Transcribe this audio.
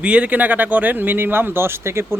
বিয়ের কেনাকাটা করেন মিনিমাম 10 থেকে 15।